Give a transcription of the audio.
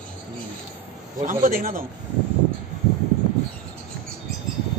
शाम को देखना तुम।